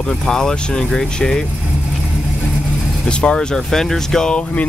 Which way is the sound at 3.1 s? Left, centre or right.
Centre.